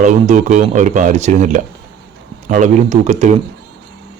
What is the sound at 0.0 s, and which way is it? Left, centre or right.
Speech, right.